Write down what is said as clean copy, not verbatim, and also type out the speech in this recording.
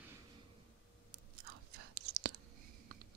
Our first.